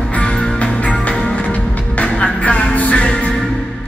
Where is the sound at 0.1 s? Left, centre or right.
Left.